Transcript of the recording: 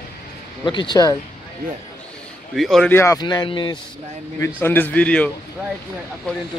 Lucky child. Yeah. We already have 9 minutes 9 minutes on this video. Right here, according to